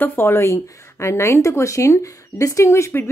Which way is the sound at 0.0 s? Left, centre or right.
Left.